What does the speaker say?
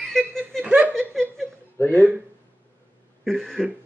Is that you?